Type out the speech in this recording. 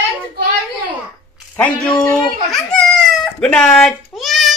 Thank you. Good night.